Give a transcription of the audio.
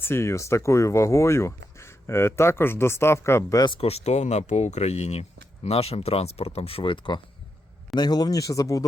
З такою вагою. Також доставка безкоштовна по Україні. Нашим транспортом швидко. Найголовніше забув.